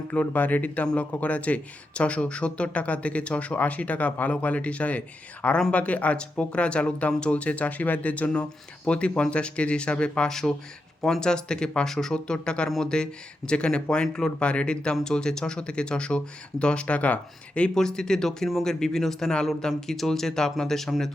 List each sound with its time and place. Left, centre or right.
0.1 s speech: left
17.7 s speech: centre